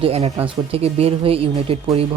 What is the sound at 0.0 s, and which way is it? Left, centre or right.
Speech, right.